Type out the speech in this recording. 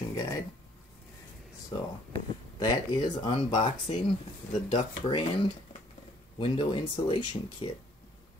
Guide. So that is unboxing the Duct Brand window insulation kit.